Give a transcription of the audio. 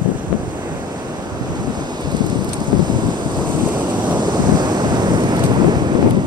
(no speech)